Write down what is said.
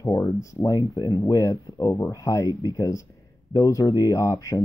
towards length and width over height, because those are the options.